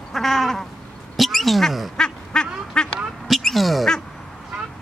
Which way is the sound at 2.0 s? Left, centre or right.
Centre.